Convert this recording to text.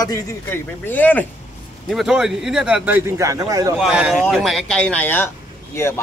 Thì cây bé bé này. Nhưng mà thôi thì ít nhất là đầy tình cảm trong này rồi. Nhưng mà cái cây này á về.